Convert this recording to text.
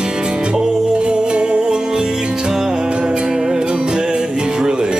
Only time that he's really